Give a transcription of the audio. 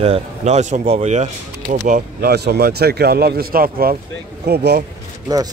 Yeah, nice one, brother, yeah? Cool, bro. Nice one, man. Take care. I love your stuff, bro. Cool, bro. Bless.